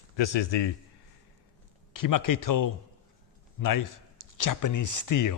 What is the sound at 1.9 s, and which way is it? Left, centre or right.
Speech, left.